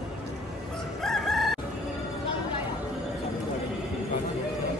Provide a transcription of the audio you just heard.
(no speech)